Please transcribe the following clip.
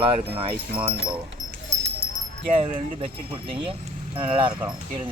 நல்லா இருக்கணும். ஆயுஷ்மான் பவ. இந்தியாவிலேருந்து பெட்ஷீட் கொடுத்தீங்க, நல்லா இருக்கிறோம்.